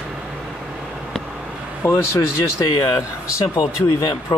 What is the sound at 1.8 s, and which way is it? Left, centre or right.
Speech, left.